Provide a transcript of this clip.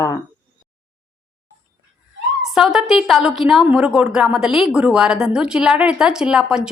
ಸವದತ್ತಿ ತಾಲೂಕಿನ ಮುರುಗೋಡ್ ಗ್ರಾಮದಲ್ಲಿ ಗುರುವಾರದಂದು ಜಿಲ್ಲಾಡಳಿತ, ಜಿಲ್ಲಾ.